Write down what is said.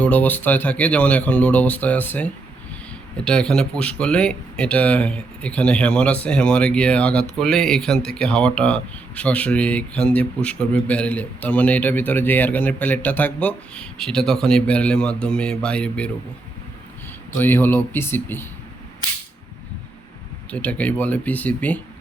Load অবস্থায় থাকে, যেমন এখন লোড অবস্থায় আছে। এটা এখানে পুশ করলে, এটা এখানে হ্যামার আছে, হ্যামারে গিয়ে আঘাত করলে এখান থেকে হাওয়াটা সরাসরি এখান দিয়ে পুশ করবে ব্যারেলে। তার মানে এটার ভিতরে যে এয়ারগানের প্যালেটটা থাকবো সেটা তখন এই ব্যারেলের মাধ্যমে বাইরে বেরোবো। তো এই হলো পিসিপি, তো এটাকেই বলে পিসিপি।